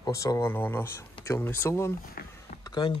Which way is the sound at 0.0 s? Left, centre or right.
Centre.